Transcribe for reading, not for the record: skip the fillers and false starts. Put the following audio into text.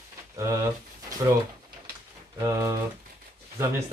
Pro zaměstnance.